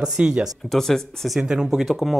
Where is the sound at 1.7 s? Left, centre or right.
Centre.